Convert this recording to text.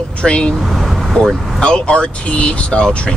Train or an LRT style train.